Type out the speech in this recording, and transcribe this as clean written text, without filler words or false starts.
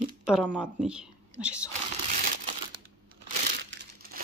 Ароматный нарисован.